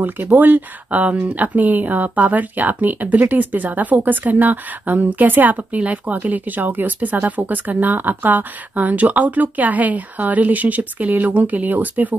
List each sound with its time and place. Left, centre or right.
0.4 s speech: right